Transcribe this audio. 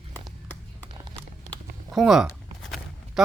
콩아.